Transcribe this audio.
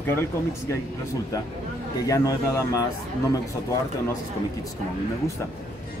Que ahora el Comicsgate resulta que ya no es nada más no me gusta tu arte o no haces comiquitos como a mí me gusta.